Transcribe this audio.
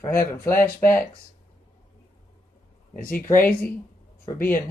For having flashbacks? Is he crazy for being